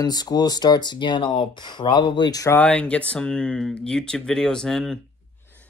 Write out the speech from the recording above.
When school starts again, I'll probably try and get some YouTube videos in.